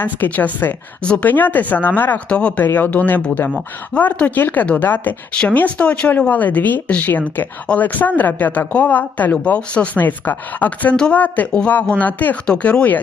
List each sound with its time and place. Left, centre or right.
0.0 s speech: left
12.5 s speech: centre